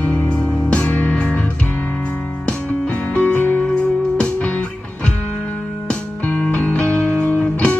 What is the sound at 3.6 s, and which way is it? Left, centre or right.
Music, centre.